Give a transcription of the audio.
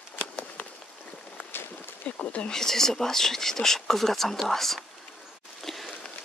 Jak uda mi się coś zobaczyć, to szybko wracam do Was.